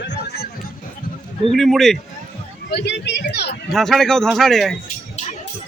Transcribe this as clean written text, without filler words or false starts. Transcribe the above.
ঘুগনি মুড়ি ধাসাড়ে খাও, ধাসাড়ে।